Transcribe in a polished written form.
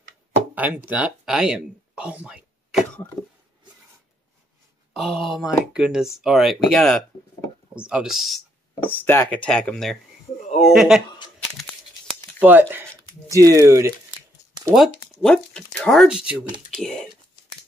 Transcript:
I'm not, I am, oh my god. Oh my goodness. All right, we gotta, I'll just stack attack him there. Oh. But, dude, what cards do we get?